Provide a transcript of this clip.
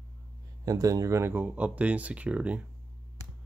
And then you're going to go update and security.